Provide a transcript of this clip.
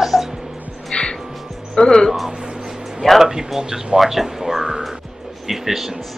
A lot of people just watch it for efficiency.